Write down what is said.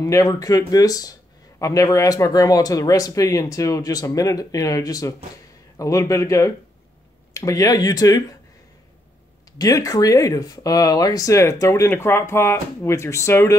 Never cooked this. I've never asked my grandma to the recipe until just a minute, you know, just a little bit ago. But yeah, YouTube, get creative. Like I said, throw it in the crock pot with your soda.